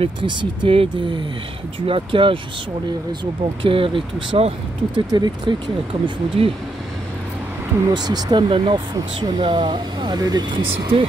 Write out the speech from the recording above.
L'électricité, du hackage sur les réseaux bancaires et tout ça, tout est électrique, comme je vous dis. Tous nos systèmes maintenant fonctionnent à l'électricité.